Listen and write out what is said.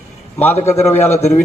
మాదక ద్రవ్యాల.